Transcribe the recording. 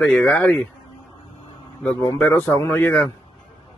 De llegar y los bomberos aún no llegan.